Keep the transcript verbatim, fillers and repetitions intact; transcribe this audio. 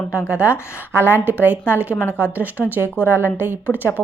ఉంటాం కదా. అలాంటి ప్రయత్నాలకి మనకు అదృష్టం చేకూరాలంటే ఇప్పుడు చెప్ప.